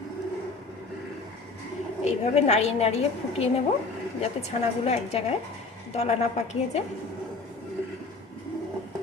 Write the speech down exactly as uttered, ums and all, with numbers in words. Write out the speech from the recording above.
এইভাবে নাড়িয়ে নাড়িয়ে ফুটিয়ে নেব যাতে ছানাগুলো এক জায়গায় দলা না পাকিয়ে যায়।